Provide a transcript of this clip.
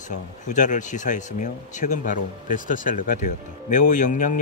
후자를 시사했으며 최근 바로 베스트셀러가 되었다. 매우 영향력.